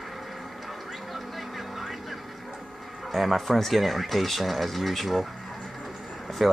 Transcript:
And my friend's getting impatient as usual. I feel